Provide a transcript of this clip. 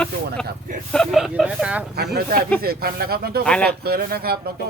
โจ้นะครับ อยู่แล้วครับ พันแล้วจ้าพี่เสกพันแล้วครับน้องโจ้ก็เปิดเผยแล้วนะครับน้องโจ้